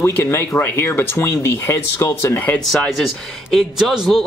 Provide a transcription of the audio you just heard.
We can make right here between the head sculpts and head sizes, it does look